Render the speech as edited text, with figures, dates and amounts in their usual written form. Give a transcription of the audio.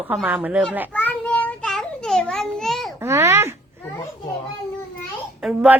เข้ามาเหมือนเดิมแหละ วันเร็วจังเดี๋ยววันเร็ว ฮะ เดี๋ยววันอยู่ไหน บอ